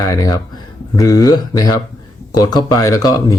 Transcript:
นะครับ หรือนะครับกดเข้าไปแล้วก็นี่